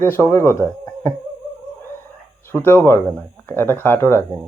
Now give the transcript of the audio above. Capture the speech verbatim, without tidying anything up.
শোবে কোথায়? শুতেও পারবে না, একটা খাটও রাখেনি।